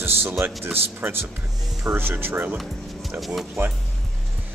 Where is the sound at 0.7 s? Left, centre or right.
Right.